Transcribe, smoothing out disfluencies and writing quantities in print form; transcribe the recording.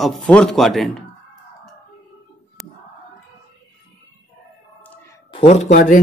अब fourth quadrant.